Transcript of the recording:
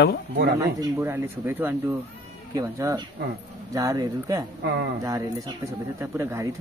बोराले? माथि बोराले छोपेको थियो। अनि त्यो के भन्छ झारहरू क्या, झारहरूले सबै छोपेको थियो, त्यहाँ पुरा घारी थियो।